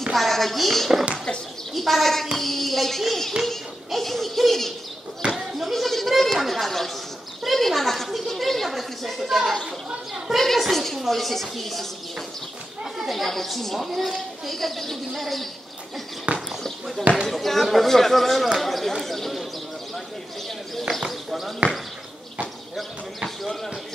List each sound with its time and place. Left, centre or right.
0.0 s a woman's voice: centre
10.1 s a woman's voice: centre
10.4 s a woman's voice: centre
16.3 s speech: right
17.3 s a woman's voice: centre
21.1 s a sound: centre
22.8 s a woman's voice: centre